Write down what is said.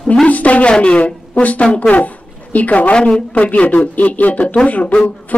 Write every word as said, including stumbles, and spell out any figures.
Мы стояли у станков и ковали победу, и это тоже был